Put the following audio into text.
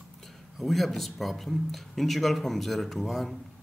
We have this problem, integral from 0 to 1.